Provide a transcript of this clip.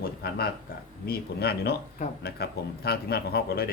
วดที่ผ่านมาก็มีผลงานอยู่เนาะ ครับ นะครับผมทางทีมงานของเราก็เลยได้